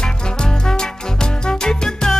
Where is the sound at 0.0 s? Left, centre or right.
Centre.